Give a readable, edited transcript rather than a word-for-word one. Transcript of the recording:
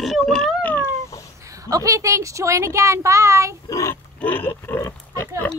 You are. Okay, thanks. Join again. Bye. Hi, Chloe.